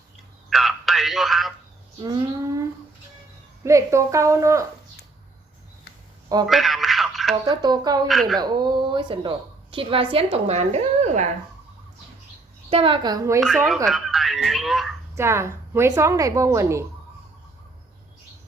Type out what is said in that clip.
ก็ได้อยู่ครับ อืม เลขตัวเก่าเนาะ ออกแต่ ไม่ทำครับ ออกแต่ตัวเก่าอยู่นี่ล่ะโอ้ยสันดอก คิดว่าเซียนต้องหมานเด้อว่ะแต่ว่าก็หวยซองก็ ได้อยู่ จ้าหวยซองได้บ่งวดนี้